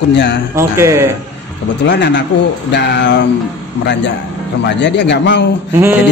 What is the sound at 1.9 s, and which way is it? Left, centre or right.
Speech, left.